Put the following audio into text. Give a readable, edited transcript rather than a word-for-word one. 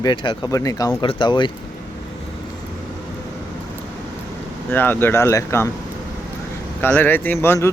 બેઠા, ખબર નહીં કામ કરતા હોય. આગળ હાલે કામ. કાલે રાતે બંધ.